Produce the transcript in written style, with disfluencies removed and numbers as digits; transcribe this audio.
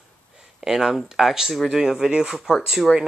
And we're doing a video for part 2 right now.